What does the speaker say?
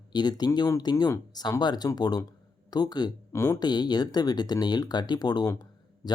இது திங்கவும் திங்கும், சம்பாரிச்சும் போடும். தூக்கு மூட்டையை எதிர்த்த வீட்டு திண்ணையில் கட்டி போடுவோம்.